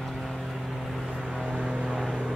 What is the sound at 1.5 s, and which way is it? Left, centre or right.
Vehicle, centre.